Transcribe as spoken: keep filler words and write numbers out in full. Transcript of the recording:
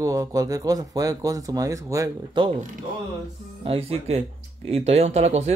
Cualquier cosa, fuego, cosa en su maíz, fuego y todo. Todo es. Ahí sí que. Y todavía no está la cocina.